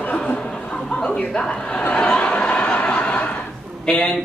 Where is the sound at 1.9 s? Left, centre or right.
Left.